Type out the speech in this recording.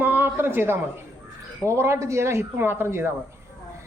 മാത്രം ചെയ്താൽ മതി. ഓവറായിട്ട് ചെയ്യാൻ ഹിപ്പ് മാത്രം ചെയ്താൽ മതി.